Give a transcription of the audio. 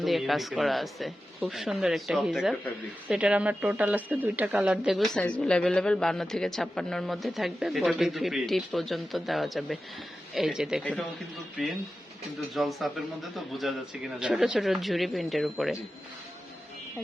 দিয়ে কাজ করা আছে, খুব সুন্দর একটা হিজাব। তো এটার আমরা টোটাল আজকে দুইটা কালার দেখবো। সাইজগুলো অ্যাভেলেবেল 52 থেকে 56-র মধ্যে থাকবে, বডি 50 পর্যন্ত দেওয়া যাবে। এই যে দেখুন, এটাও কিন্তু প্রিন্ট, কিন্তু জলসাপের মধ্যে তো বোঝা যাচ্ছে কিনা ছোট ছোট ঝুরি প্রিন্টের উপরে।